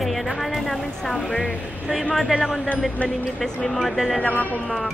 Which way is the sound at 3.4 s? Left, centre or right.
Centre.